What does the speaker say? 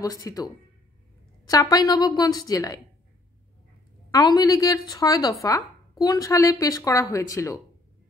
অবস্থিত? চাঁপাইনবাবগঞ্জ জেলায়। আওয়ামী লীগের 6 দফা কোন সালে পেশ করা হয়েছিল?